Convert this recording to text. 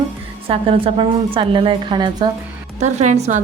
साखरेचा पण चाललेला आहे खाण्याचं. तर फ्रेंड्स, माझा.